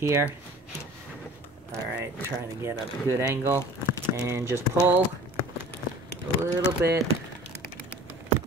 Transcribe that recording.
Here. Alright, trying to get a good angle and just pull a little bit.